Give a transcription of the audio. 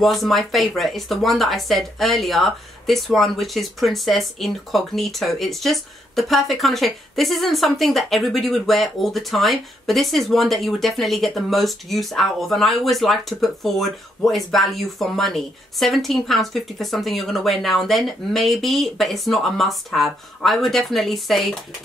Was my favorite. It's the one that I said earlier, this one, which is Princess Incognito. It's just the perfect kind of shade. This isn't something that everybody would wear all the time, but this is one that you would definitely get the most use out of. And I always like to put forward what is value for money. £17.50 for something you're going to wear now and then, maybe, but it's not a must-have. I would definitely say